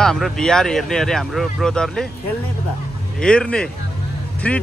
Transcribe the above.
हाम्रो भिआर हेर्ने अरे हाम्रो ब्रदरले। खेल्ने त हेर्ने। 3।